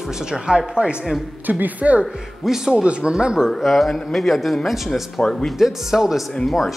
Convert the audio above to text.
For such a high price. And to be fair, we sold this, remember, and maybe I didn't mention this part, we did sell this in March.